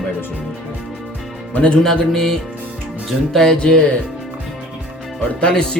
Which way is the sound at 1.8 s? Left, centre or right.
Centre.